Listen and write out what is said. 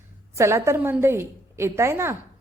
चला तर मंडळी, येताय ना?